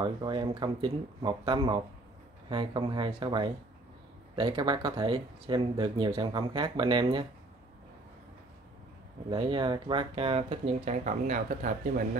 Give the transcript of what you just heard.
Của em 09 181 20267 để các bác có thể xem được nhiều sản phẩm khác bên em nhé. Để các bác thích những sản phẩm nào thích hợp với mình.